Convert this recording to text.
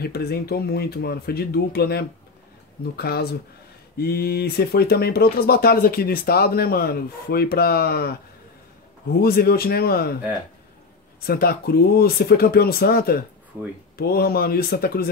Representou muito, mano. Foi de dupla, né? No caso. E você foi também pra outras batalhas aqui do estado, né, mano? Foi pra Roosevelt, né, mano? É. Santa Cruz. Você foi campeão no Santa? Fui. Porra, mano, e o Santa Cruz?